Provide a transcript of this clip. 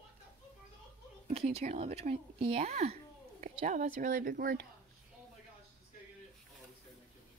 Can you turn a little bit toward? Yeah. Good job. That's a really big word.